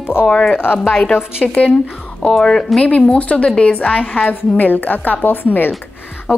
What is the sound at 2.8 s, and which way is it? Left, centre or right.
A woman's voice, left.